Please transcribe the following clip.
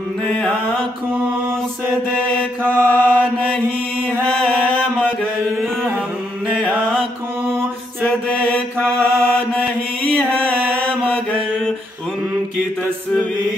हमने आँखों से देखा नहीं है मगर, हमने आँखों से देखा नहीं है मगर, उनकी तस्वीर।